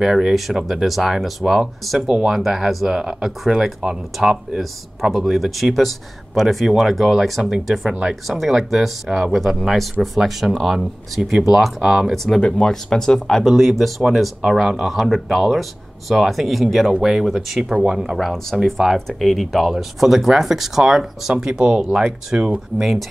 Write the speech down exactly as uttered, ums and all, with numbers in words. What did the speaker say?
Variation of the design as well. Simple one that has a acrylic on the top is probably the cheapest, but if you want to go like something different, like something like this uh, with a nice reflection on C P U block, um, it's a little bit more expensive. I believe this one is around a hundred dollars. So I think you can get away with a cheaper one around seventy-five to eighty dollars. For the graphics card, some people like to maintain